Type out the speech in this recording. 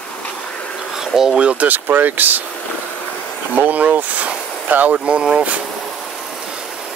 All-wheel disc brakes, moonroof, powered moonroof.